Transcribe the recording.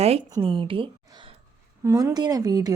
Like ನೀಡಿ. ಮುಂದಿನ video.